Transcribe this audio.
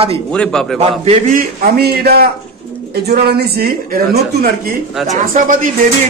ওরে বাপ রে বাপ। বেবি আমি এটা এই জোড়াটা নিছি, এটা নতুন আর কি। আশাবাদী বেবি।